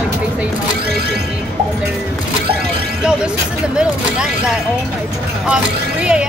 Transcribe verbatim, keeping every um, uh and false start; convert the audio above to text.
Like they say moms really shouldn't eat when they're, you know. No, this was in the middle of the night. That Oh my god. Um, three A